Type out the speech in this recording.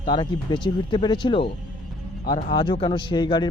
তারা কি বেঁচে ফিরতে পেরেছিল? আর আজও কেন সেই গাড়ির